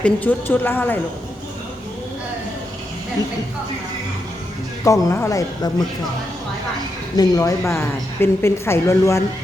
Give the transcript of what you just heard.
เป็นชุดชุดละเท่าไหร่ลูก กล่องละเท่าไหร่แบบหมึกไข่100 บาท เป็นไข่ล้วนๆ